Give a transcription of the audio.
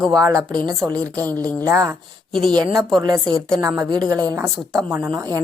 வாள் அப்படின்னு சொல்லியிருக்கேன் இல்லைங்களா? இது என்ன பொருளை சேர்த்து நம்ம வீடுகளை எல்லாம் சுத்தம் பண்ணணும்.